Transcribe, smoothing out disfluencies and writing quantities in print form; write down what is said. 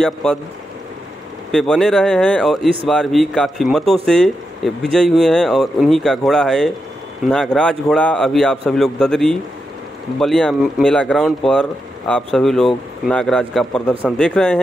पद पे बने रहे हैं और इस बार भी काफ़ी मतों से विजयी हुए हैं और उन्हीं का घोड़ा है नागराज घोड़ा। अभी आप सभी लोग ददरी बलिया मेला ग्राउंड पर आप सभी लोग नागराज का प्रदर्शन देख रहे हैं।